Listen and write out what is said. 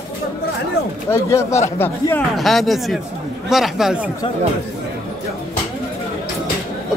اييه مرحبا. هانا سيدي، مرحبا سيدي.